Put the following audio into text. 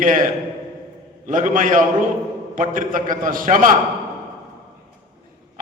ಲಗಮಯ್ಯ ಅವರು ಪಟ್ಟಿರ್ತಕ್ಕಂಥ ಶ್ರಮ.